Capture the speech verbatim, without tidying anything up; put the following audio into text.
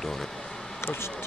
Doing it. Coach,